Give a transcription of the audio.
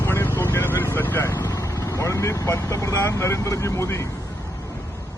तोंड देण्यासाठी सज्ज आहे. म्हणून मी पंतप्रधान नरेंद्रजी मोदी.